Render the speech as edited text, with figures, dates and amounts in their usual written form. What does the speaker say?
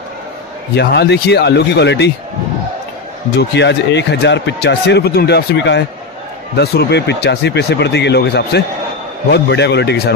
यहाँ देखिए आलू की क्वालिटी, जो कि आज 1085 रुपये क्विंटल आपसे बिका है, 10 रुपये 85 पैसे प्रति किलो के हिसाब से। बहुत बढ़िया क्वालिटी किसान।